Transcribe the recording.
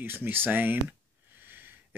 Keeps me sane.